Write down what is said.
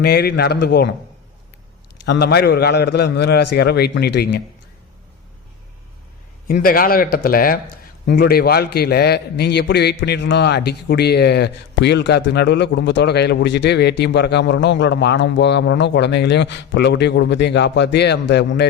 முன்னேறி நடந்து போகணும். அந்த மாதிரி ஒரு காலகட்டத்தில் மிதுனராசிக்காரர் வெயிட் பண்ணிட்டு இருக்கீங்க. இந்த காலகட்டத்தில் உங்களுடைய வாழ்க்கையில் நீங்கள் எப்படி வெயிட் பண்ணிட்டு இருக்கணும்? அடிக்கக்கூடிய புயல் காற்றுக்கு நடுவில் குடும்பத்தோடு கையில் பிடிச்சிட்டு வேட்டியும் பறக்காமல் இருக்கணும், உங்களோட மானமும் போகாமல் இருக்கணும், குழந்தைங்களையும் பிள்ளைக்குட்டியும் குடும்பத்தையும் காப்பாற்றி அந்த முன்னேறி.